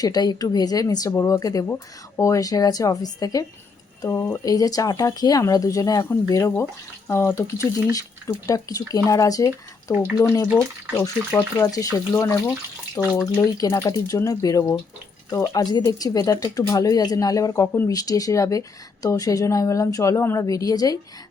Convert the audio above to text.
সেটাই একটু ভেজে মিস্টার বড়ুয়াকে দেবো। ও এসে গেছে অফিস থেকে। তো এই যে চাটা খেয়ে আমরা দুজনে এখন বেরোবো। তো কিছু জিনিস টুকটাক কিছু কেনার আছে, তো ওগুলো নেব, তো ওষুধপত্র আছে সেগুলোও নেব, তো ওগুলোই কেনাকাটির জন্য বেরোবো। তো আজকে দেখছি ওয়েদারটা একটু ভালোই আছে, নাহলে আবার কখন বৃষ্টি এসে যাবে। তো সেই জন্য আমি বললাম চলো আমরা বেরিয়ে যাই।